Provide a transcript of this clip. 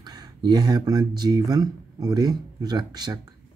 यह है अपना जीवन और ये रक्षक।